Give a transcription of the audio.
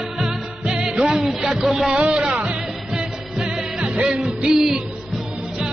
Nunca como ahora sentí.